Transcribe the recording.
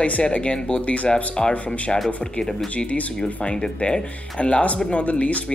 I said, again, both these apps are from Shadow for KWGT, so you'll find it there. And last but not the least, we